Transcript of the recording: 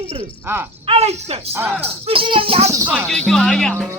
அழைத்த விஷயம் யாது? ஐயோ ஐயா.